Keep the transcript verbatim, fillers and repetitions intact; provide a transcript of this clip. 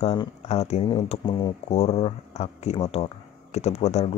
Alat ini untuk mengukur aki motor. Kita putar dulu.